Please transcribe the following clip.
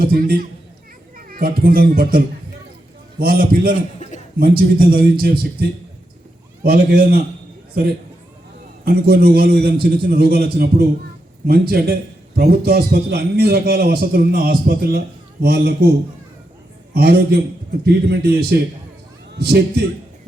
తిండి, కట్టుకుంటానికి బట్టలు, వాళ్ళ పిల్లను మంచి విద్య చదివించే శక్తి, వాళ్ళకి ఏదైనా సరే అనుకోని రోగాలు, ఏదైనా చిన్న చిన్న రోగాలు వచ్చినప్పుడు మంచి అంటే ప్రభుత్వ ఆసుపత్రులు అన్ని రకాల వసతులు ఉన్న ఆసుపత్రుల వాళ్లకు ఆరోగ్యం ట్రీట్మెంట్ చేసే శక్తి.